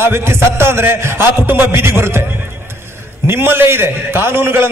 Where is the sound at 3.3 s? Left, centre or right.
Right.